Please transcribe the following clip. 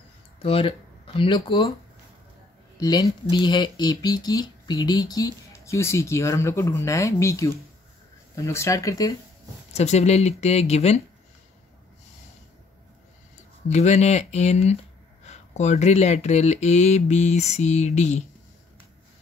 तो और हम लोग को लेंथ दी है AP की, PD की, QC की और हम लोग को ढूंढना है BQ। तो हम लोग स्टार्ट करते हैं। सबसे पहले लिखते हैं गिवन। गिवन है in quadrilateral ABCD।